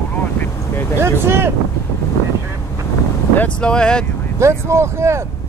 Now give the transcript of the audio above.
Okay, thank you. Dead slow ahead. Dead slow ahead.